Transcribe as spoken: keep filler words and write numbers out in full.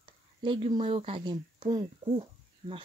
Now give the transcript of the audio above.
Legim mwen yo ka gen bon gou. M ap.